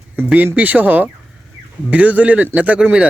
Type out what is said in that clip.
BNP সহ বিরোধী দলীয় নেতাকর্মীরা।